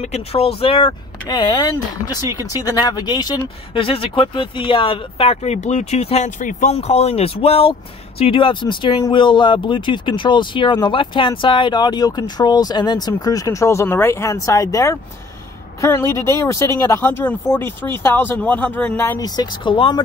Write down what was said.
Controls there, and just so you can see the navigation, this is equipped with the factory Bluetooth hands-free phone calling as well. So you do have some steering wheel Bluetooth controls here on the left-hand side, audio controls, and then some cruise controls on the right-hand side there. Currently today we're sitting at 143,196 kilometers.